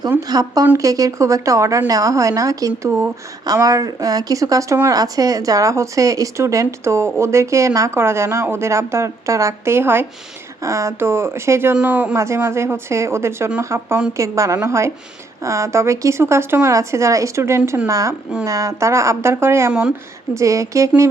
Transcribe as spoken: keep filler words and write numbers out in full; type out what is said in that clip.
Half pound কেকের খুব একটা অর্ডার নেওয়া হয় না, কিন্তু আমার কিছু কাস্টমার আছে যারা হচ্ছে স্টুডেন্ট, তো ওদেরকে না করা যায় না, ওদের আবদারটা রাখতেই হয়। তো সেই জন্য মাঝে মাঝে হচ্ছে ওদের জন্য half pound cake বানানো হয়। তবে কিছু কাস্টমার আছে যারা স্টুডেন্ট না, তারা আবদার করে এমন যে কেক নিবে।